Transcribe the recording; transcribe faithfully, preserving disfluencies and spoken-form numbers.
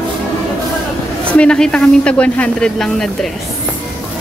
Tapos may nakita kaming tag one hundred lang na dress.